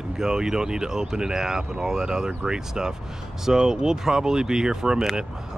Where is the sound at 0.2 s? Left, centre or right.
Centre.